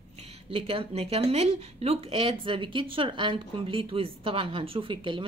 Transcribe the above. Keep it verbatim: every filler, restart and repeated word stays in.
نكمل. Look at the picture and complete with. طبعا هنشوف الكلمات.